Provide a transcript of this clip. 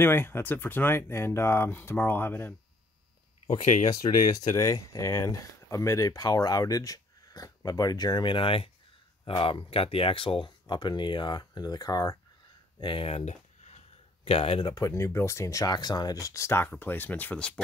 Anyway, that's it for tonight, and tomorrow I'll have it in. Okay, yesterday is today, and amid a power outage, my buddy Jeremy and I got the axle up in the into the car, and yeah, I ended up putting new Bilstein shocks on it, just stock replacements for the Sport.